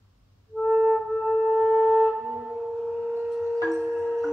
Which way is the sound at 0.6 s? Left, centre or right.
Centre.